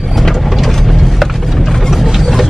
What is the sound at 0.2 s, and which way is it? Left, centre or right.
Mechanisms, centre.